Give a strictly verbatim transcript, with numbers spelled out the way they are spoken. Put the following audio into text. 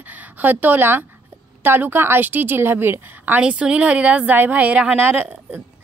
हतोला, तालुका आष्टी, जिल्हा बीड आणि सुनील हरिदास जायभाये, राहणार.